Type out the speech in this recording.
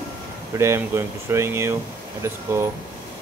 Today I am going to showing you Adesco.